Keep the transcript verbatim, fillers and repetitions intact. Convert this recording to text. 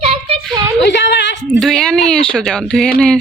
ওই যে আবার ধুয়ে নিয়ে এসো, যাও ধুয়ে নিয়ে।